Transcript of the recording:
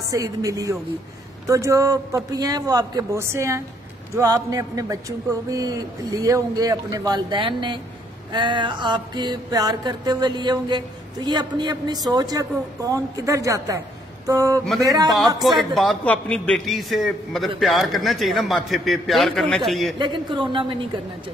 से ईद मिली होगी। तो जो पपी हैं वो आपके बोसे हैं, जो आपने अपने बच्चों को भी लिए होंगे, अपने वालिदैन ने आपकी प्यार करते हुए लिए होंगे। तो ये अपनी अपनी सोच है को कौन किधर जाता है। तो मतलब एक बाप को अपनी बेटी से मतलब प्यार करना चाहिए ना, माथे पे प्यार करना चाहिए, लेकिन कोरोना में नहीं करना चाहिए।